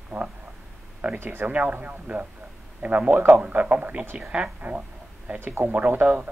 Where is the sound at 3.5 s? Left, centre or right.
Right.